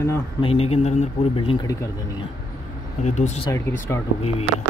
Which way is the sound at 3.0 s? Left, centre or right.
Left.